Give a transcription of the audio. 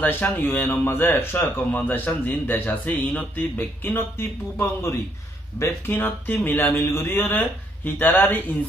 50cán UN or mazé 151cán ziín dec asé, iínottí bekkínottí pupong gorí, bekkínottí milamil goríyoré, hítararé